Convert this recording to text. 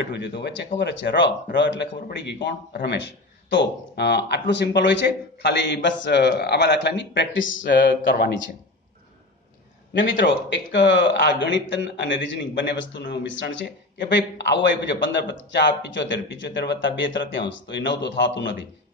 બેઠું છે, તો વચ્ચે ખબર જ છે ર, ર એટલે ખબર પડી ગઈ કોણ? રમેશ. તો આટલું સિમ્પલ હોય છે, ખાલી બસ આવા દાખલાની પ્રેક્ટિસ કરવાની છે. ને મિત્રો, એક આ ગણિત અને રિઝનિંગ બંને વસ્તુનું મિશ્રણ છે કે ભાઈ આવું આપ્યું છે 15 50 75, 75 વત્તા 2 તૃતીયાંશ, તો એ 9 તો થતું નથી.